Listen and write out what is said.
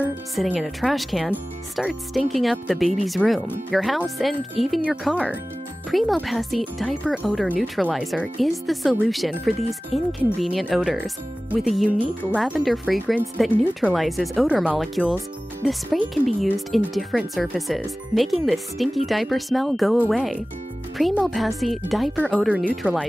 Sitting in a trash can, starts stinking up the baby's room, your house, and even your car. Primo Passy Diaper Odor Neutralizer is the solution for these inconvenient odors. With a unique lavender fragrance that neutralizes odor molecules, the spray can be used in different surfaces, making the stinky diaper smell go away. Primo Passy Diaper Odor Neutralizer.